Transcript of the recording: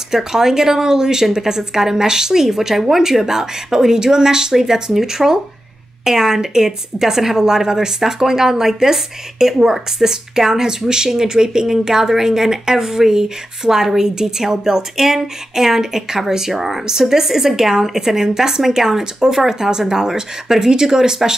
They're calling it an illusion because it's got a mesh sleeve, which I warned you about. But when you do a mesh sleeve that's neutral and it doesn't have a lot of other stuff going on like this, it works. This gown has ruching and draping and gathering and every flattery detail built in, and it covers your arms. So this is a gown. It's an investment gown. It's over $1,000. But if you do go to special